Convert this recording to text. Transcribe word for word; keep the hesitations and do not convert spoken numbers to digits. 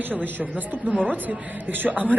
Що в наступному році, якщо Америка